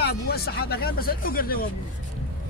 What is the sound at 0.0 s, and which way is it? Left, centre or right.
Speech, left.